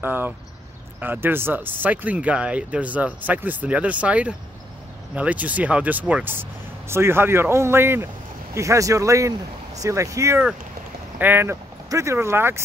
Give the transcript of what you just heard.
There's a cycling guy, there's a cyclist on the other side. And I'll let you see how this works. So you have your own lane, he has your lane, see like here, and pretty relaxed.